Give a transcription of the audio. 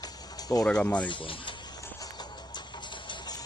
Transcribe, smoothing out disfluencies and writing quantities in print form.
또 오래간만이군.